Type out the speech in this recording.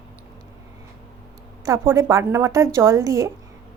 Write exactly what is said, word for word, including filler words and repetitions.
তারপরে বাটনা বাটার জল দিয়ে।